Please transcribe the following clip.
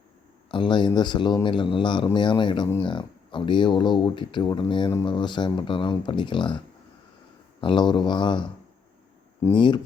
நல்லா எந்த செலவுமே இல்லை, நல்லா அருமையான இடமுங்க. அப்படியே உழவு ஓட்டிட்டு உடனே நம்ம விவசாயம் பண்ணுறதுனாலும் பண்ணிக்கலாம். நல்ல ஒரு நீர்.